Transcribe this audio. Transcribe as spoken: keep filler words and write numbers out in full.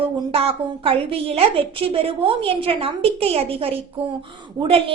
உண்டாகும். கல்வியில வெற்றி பெறுவோம் என்ற நம்பிக்கை அதிகரிக்கும். உடல்.